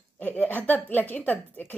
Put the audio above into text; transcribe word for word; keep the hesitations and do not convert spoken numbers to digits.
Haddaad laakiin intaad.